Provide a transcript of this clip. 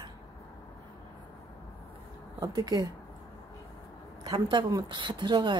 어떻게 담다 보면 다 들어가요.